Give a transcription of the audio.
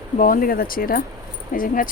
బాగుంది కదా చీర నిజంగా.